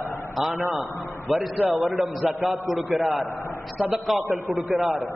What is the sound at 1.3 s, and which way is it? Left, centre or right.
A man's voice, centre.